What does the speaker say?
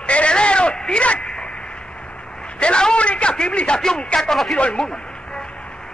Herederos directos de la única civilización que ha conocido el mundo.